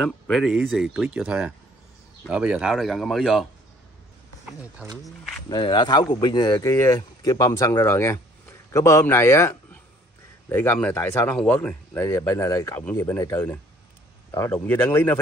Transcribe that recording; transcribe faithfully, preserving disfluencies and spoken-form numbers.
Lắm, very easy, click vô thôi à. Đó, bây giờ tháo ra gắn cái mới vô. Này thử. Đây là đã tháo cục pin này, cái cái pump xăng ra rồi nha. Cái bơm này á, để găm này, tại sao nó không work này? Đây, bên này là cộng gì, bên này trừ nè. Đó, đụng với đáng lý nó.